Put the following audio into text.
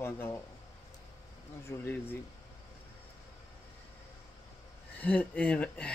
Je vous l'ai dit. Et ouais.